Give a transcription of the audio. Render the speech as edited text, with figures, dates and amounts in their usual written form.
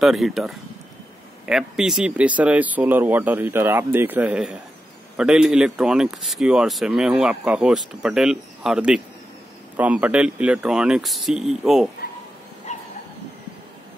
Heater, FPC pressurise solar water heater आप देख रहे हैं पटेल इलेक्ट्रॉनिक्स की ओर से। मैं हूं आपका host Patel Hardik from Patel electronics CEO।